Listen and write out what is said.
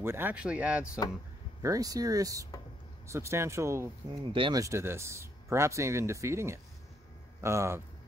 Would actually add some very serious, substantial damage to this, perhaps even defeating it.